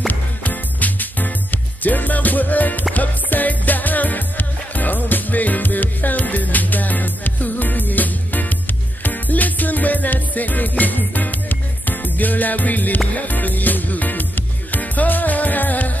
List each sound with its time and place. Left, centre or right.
0.1 s music: left